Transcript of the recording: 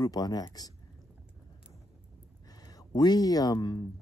Group on X. We